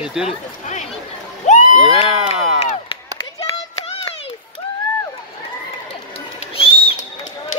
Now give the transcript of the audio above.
He did it. Yeah. Good job, Tice!